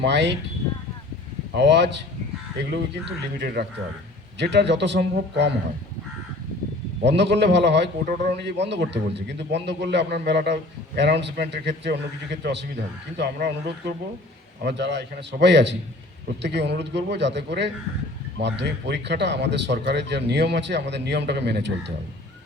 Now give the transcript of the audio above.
Mic আওয়াজ এগুলোকে কিন্তু লিমিটেড রাখতে হবে, যেটা যত সম্ভব কম হয়। বন্ধ করলে ভালো হয়, কোর্ট অর্ডার অনুযায়ী বন্ধ করতে বলছে, কিন্তু বন্ধ করলে আপনার মেলাটা অ্যানাউন্সমেন্টের ক্ষেত্রে অন্য কিছু ক্ষেত্রে অসুবিধা হবে। কিন্তু আমরা অনুরোধ করব, আমরা যারা এখানে সবাই আছি প্রত্যেকেই অনুরোধ করব যাতে করে মাধ্যমিক পরীক্ষাটা আমাদের সরকারের যে নিয়ম আছে আমাদের নিয়মটাকে মেনে চলতে হবে।